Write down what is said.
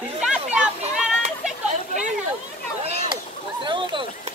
Ya la primera vez se congela uno.